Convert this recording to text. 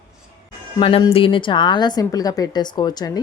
మనం దీన్ని చాలా సింపుల్గా పెట్టేసుకోవచ్చండి.